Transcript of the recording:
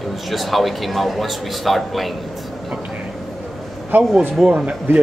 It was just how it came out once we start playing it. Okay. How was born the